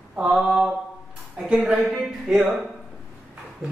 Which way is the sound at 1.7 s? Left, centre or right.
Centre.